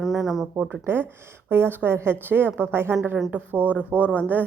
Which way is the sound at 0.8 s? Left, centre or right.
Right.